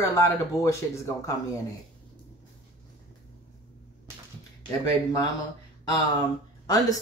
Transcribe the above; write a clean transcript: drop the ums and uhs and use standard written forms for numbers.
A lot of the bullshit is going to come in at. That baby mama. Understand.